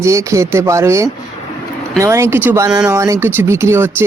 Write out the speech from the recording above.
যেয়ে খেতে পারবে। অনেক কিছু বানানো, অনেক কিছু বিক্রি হচ্ছে।